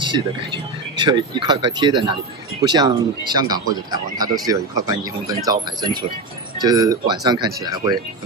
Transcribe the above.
的感觉，就一块块贴在那里，不像香港或者台湾，它都是有一块块霓虹灯招牌伸出来，就是晚上看起来会很。